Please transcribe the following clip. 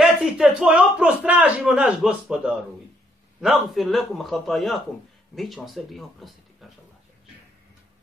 Recite, tvoj oprost tražimo naš gospodaru. Nagfir lekum hatajakum. Mi ćemo sve grijehe oprostiti, kaže Allah.